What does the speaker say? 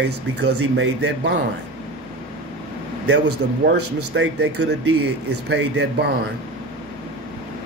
Because he made that bond. That was the worst mistake they could have did, is paid that bond.